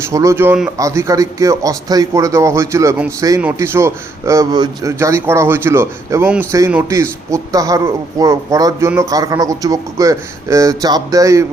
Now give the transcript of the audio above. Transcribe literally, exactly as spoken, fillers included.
ষোলো জন আধিকারিককে অস্থায়ী করে দেওয়া হয়েছিল এবং সেই নোটিশও জারি করা হয়েছিল এবং সেই নোটিশ প্রত্যাহার করার জন্য কারখানা কর্তৃপক্ষকে চাপ দেয়।